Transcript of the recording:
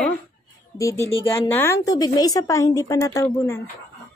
Didiligan ng tubig. May isa pa, hindi pa natabunan.